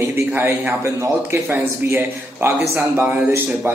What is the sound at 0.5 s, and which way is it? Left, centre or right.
A man's voice, right.